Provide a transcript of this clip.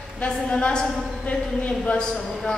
Da se na našem fakultetu nije baš.